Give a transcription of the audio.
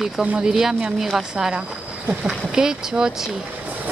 Como diría mi amiga Sara. ¡Qué chochi!